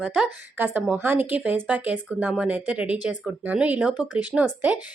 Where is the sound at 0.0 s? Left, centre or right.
Centre.